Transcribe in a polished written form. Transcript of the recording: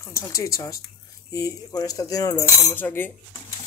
Con salchichas. Y con esta tiene lo dejamos aquí.